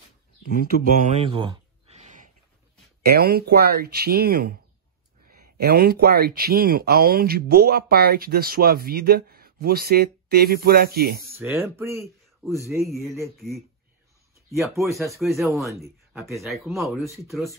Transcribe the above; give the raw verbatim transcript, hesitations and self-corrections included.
Muito bom, hein, vô? É um quartinho, é um quartinho aonde boa parte da sua vida você teve por aqui. Sempre usei ele aqui. Ia pôr essas coisas onde? Apesar que o Maurício trouxe.